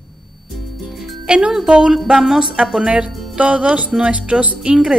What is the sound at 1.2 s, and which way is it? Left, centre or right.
Speech, right.